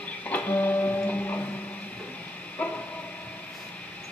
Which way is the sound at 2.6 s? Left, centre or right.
Left.